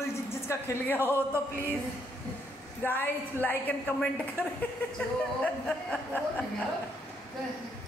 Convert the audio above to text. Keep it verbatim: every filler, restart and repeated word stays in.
जिसका खिल गया हो तो please guys like and comment करें।